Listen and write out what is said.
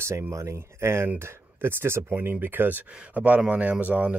Same money. And that's disappointing because I bought them on Amazon.